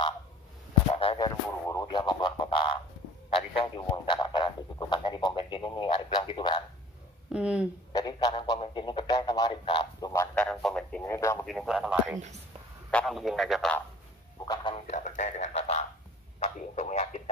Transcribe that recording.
Kakak saya dari buru-buru, dia mau keluar kota. Tadi saya dihubungi kakak saya untuk tutupnya di pom bensin ini, Arif bilang gitu kan. Jadi sekarang pom bensin ini percaya sama Arif, Kak. Cuman sekarang pom bensin ini bilang begini pula sama Arif. Sekarang begini aja, Pak. Bukan kami tidak percaya dengan Bapak, tapi untuk meyakinkan.